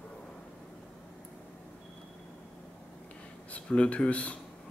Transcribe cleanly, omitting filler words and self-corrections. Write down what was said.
It's Bluetooth.